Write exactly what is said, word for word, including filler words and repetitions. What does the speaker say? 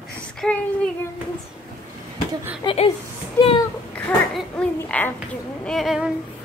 It's crazy, guys. It is still currently the afternoon.